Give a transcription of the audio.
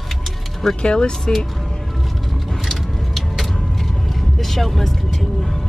Raquel is sick. The show must continue.